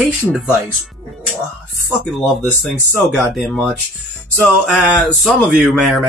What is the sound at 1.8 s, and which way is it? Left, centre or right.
Speech, centre.